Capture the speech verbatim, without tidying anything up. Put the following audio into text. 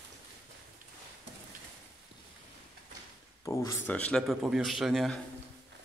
Puste, ślepe pomieszczenie.